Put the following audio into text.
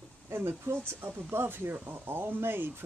And the quilts up above here are all made from